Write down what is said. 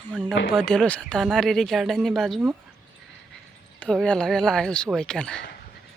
મંડપ બધેલો છે તાનારીરી ગાર્ડનની બાજુમાં. તો વહેલા વહેલા આવ્યો છું વૈકાન.